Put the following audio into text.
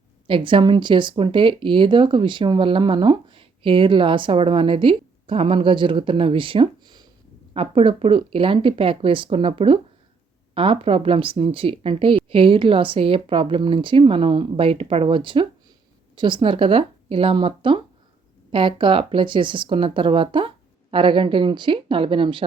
Examine చేసుకుంటే ఏదో ఒక విషయం వల్ల మనం హెయిర్ లాస్ అవ్వడం అనేది కామన్గా జరుగుతున్న విషయం. అప్పుడప్పుడు ఇలాంటి ప్యాక్ వేసుకున్నప్పుడు ఆ ప్రాబ్లమ్స్ నుంచి, అంటే హెయిర్ లాస్ అయ్యే ప్రాబ్లం నుంచి మనం బయటపడవచ్చు. చూస్తున్నారు కదా, ఇలా మొత్తం ప్యాక్ అప్లై చేసేసుకున్న తర్వాత అరగంట నుంచి 40 నిమిషాలు.